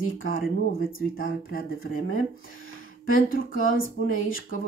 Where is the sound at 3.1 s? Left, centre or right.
Left.